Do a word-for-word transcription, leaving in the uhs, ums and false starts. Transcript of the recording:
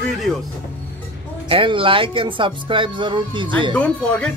Videos. And like and subscribe जरूर कीजिए। And don't forget.